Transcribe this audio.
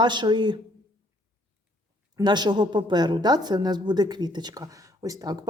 нашого паперу. Да? Це у нас буде квіточка. Ось так.